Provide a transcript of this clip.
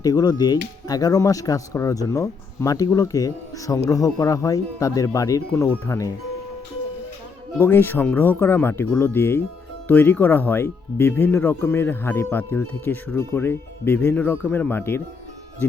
মাটিগুলো দিয়েই 11 মাস কাজ করার জন্য মাটিগুলোকে সংগ্রহ করা হয় তাদের বাড়ির কোনো উঠানে এবং এই সংগ্রহ করা মাটিগুলো দিয়েই তৈরি করা হয় বিভিন্ন রকমের হাঁড়ি পাতিল থেকে শুরু করে বিভিন্ন রকমের মাটির।